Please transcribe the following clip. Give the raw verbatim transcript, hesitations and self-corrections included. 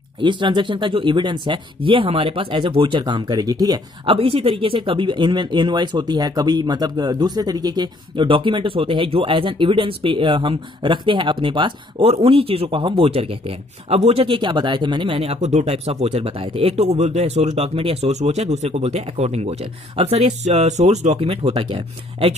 इस ट्रांजैक्शन का जो एविडेंस है ये हमारे पास as a voucher काम करेगी, ठीक है। अब इसी तरीके से कभी इनवॉइस होती है, कभी मतलब दूसरे तरीके के डॉक्यूमेंट्स होते हैं जो as an evidence पे हम रखते हैं अपने पास, और उन्हीं चीजों को हम वोचर कहते हैं। अब वोचर के क्या बताए थे मैंने मैंने आपको दो types of voucher बताए थे। एक तो बोलते हैं सोर्स डॉक्यूमेंट या सोर्स वोचर, दूसरे को बोलते हैं अकाउंटिंग वोचर। अब सर ये सोर्स डॉक्यूमेंट होता क्या है?